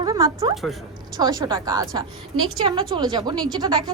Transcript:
মাত্র 600। 600 টাকা। আচ্ছা, নেক্সটে আমরা চলে যাব। নেক্সট যেটা দেখা।